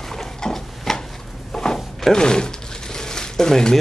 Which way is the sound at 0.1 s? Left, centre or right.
Centre.